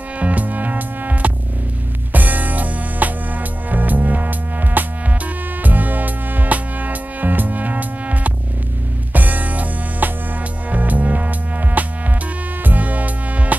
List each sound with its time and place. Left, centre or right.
0.2 s music: right